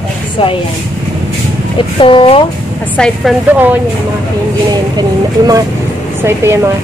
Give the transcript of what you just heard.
So, ayan. Ito, aside from doon, yung mga candy na yan kanina. Yung mga, so, ito yung mga